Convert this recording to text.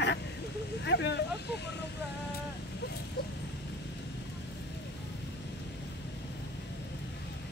Aku merem, Rek.